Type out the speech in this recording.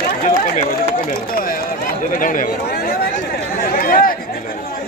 ये तो कम है, ये तो कम है, ये तो डाउन है।